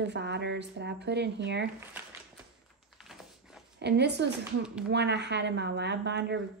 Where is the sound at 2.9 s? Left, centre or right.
Centre.